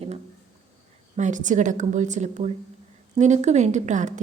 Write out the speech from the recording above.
മരിച്ചു കിടക്കുമ്പോൾ ചിലപ്പോൾ നിനക്ക് വേണ്ടി.